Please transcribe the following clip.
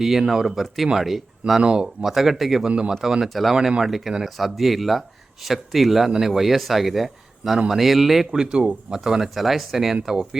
ಅವರು ಭರ್ತಿ ಮಾಡಿ, ನಾನು ಮತಗಟ್ಟೆಗೆ ಬಂದು ಮತವನ್ನು ಚಲಾವಣೆ ಮಾಡಲಿಕ್ಕೆ ನನಗೆ ಸಾಧ್ಯ ಇಲ್ಲ, ಶಕ್ತಿ ಇಲ್ಲ, ನನಗೆ ವಯಸ್ಸಾಗಿದೆ, ನಾನು ಮನೆಯಲ್ಲೇ ಕುಳಿತು ಮತವನ್ನು ಚಲಾಯಿಸ್ತೇನೆ ಅಂತ ಒಪ್ಪಿಗೆ.